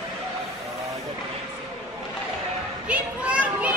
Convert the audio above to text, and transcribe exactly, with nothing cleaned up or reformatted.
Keep working!